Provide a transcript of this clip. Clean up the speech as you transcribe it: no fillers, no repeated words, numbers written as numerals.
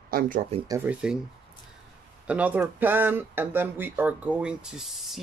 I'm dropping everything. Another pan, and then we are going to see.